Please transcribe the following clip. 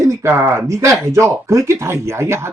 테니까 네가 해줘. 그렇게 다 이야기하더라고요.